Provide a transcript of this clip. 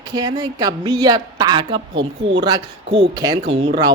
แค้นให้กับมิยาตะครับผมคู่รักคู่แค้นของเรา